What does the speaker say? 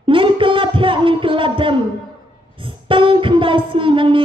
Ngin kylla thiah, ngin kylla dem. Tang khyndai sngi nangne.